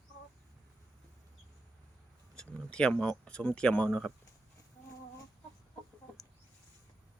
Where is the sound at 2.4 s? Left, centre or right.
Centre.